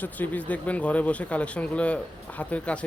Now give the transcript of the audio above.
Three piece দেখবেন ঘরে বসে, কালেকশনগুলো হাতের কাছে।